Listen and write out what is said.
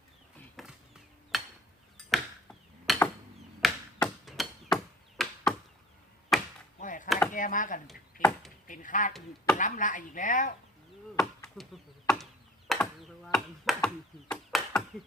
ว่าค่าแก้มากันเป็นค่าล้ำละอีกแล้ว ว่ากัน